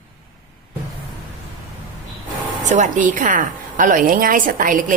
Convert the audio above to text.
สวัสดีค่ะ อร่อยง่ายๆ สไตล์เล็กๆ